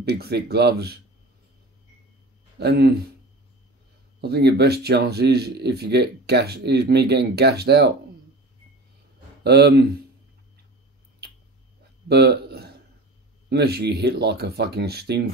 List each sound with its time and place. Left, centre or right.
0.0 s speech: right
2.6 s speech: right
4.2 s speech: right
9.4 s speech: right
12.1 s a sound: right
13.5 s speech: right